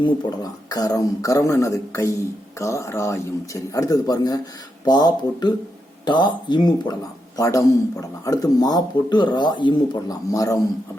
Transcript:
போடலாம், கரம். கரம்னா என்னது? கை, கா ரா இம். சரி, அடுத்தது பாருங்க, பா போட்டு டா இம்மு போடலாம், படம் போடலாம். அடுத்து மா போட்டு ரா இம்மு போடலாம், மரம்.